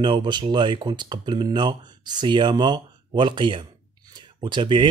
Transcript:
وباش الله يكون تقبل منا الصيام والقيام. متابعي.